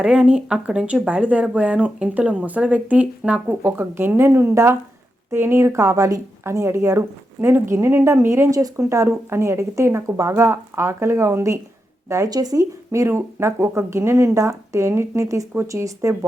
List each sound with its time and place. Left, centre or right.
0.0 s speech: centre; by 8.4 s right
8.4 s speech: right
12.3 s speech: right